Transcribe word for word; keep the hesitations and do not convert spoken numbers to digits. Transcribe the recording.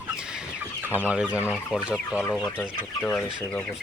খামারে যেন পর্যাপ্ত আলো বাতাস ঢুকতে পারে সে ব্যবস্থা।